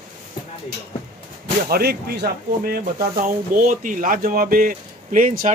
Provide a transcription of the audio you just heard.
ये हर एक पीस आपको मैं बताता हूँ, बहुत ही लाजवाब है। प्लेन।